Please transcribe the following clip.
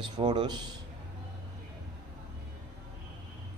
Photos.